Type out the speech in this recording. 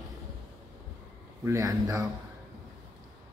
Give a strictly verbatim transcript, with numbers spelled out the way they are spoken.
واللي عندها.